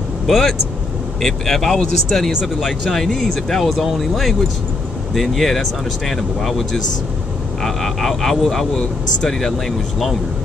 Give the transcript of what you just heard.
But if I was just studying something like Chinese, if that was the only language, then yeah, that's understandable. I would just, I will study that language longer.